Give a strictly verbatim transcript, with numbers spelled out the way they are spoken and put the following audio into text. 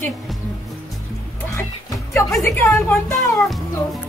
Yo pensé que algo andaba. No.